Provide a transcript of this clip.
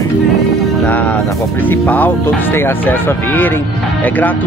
Na rua principal, todos têm acesso a virem, é gratuito.